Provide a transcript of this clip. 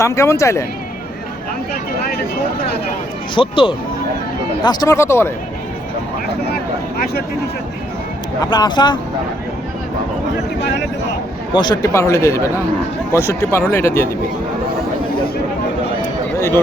দাম কেমন চাইলেন? 70। কাস্টমার কত বলে? আপনার আশা? 65 পার হলে দিয়ে দিবে না? 65 পার হলে এটা দিয়ে দিবে। এই।